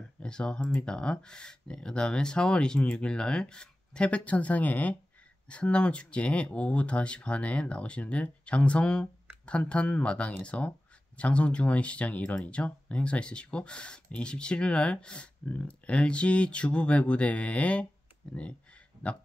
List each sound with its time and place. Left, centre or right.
0.2 s speech: centre